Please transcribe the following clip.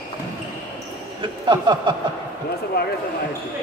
सब आ गए, सब आए।